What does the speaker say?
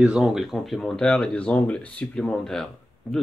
Des angles complémentaires et des angles supplémentaires.